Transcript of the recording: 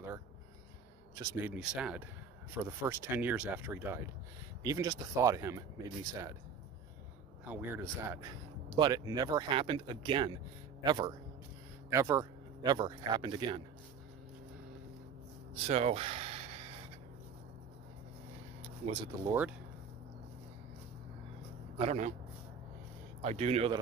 Just made me sad for the first 10 years after he died. Even just the thought of him made me sad. How weird is that? But it never happened again. Ever. Ever, ever happened again. So, was it the Lord? I don't know. I do know that